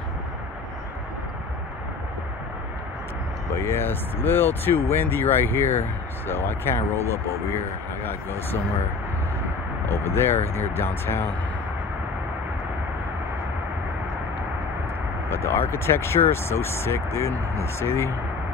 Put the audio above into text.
But yeah, it's a little too windy right here, so I can't roll up over here. I gotta go somewhere over there near downtown. But the architecture is so sick, dude, in the city.